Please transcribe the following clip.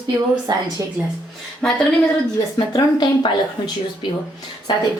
પીવો, સાંજે એક ગ્લાસ. માત્ર ને માત્ર દિવસમાં 3 ટાઈમ પાલકનું જ્યુસ પીવો. સાથે.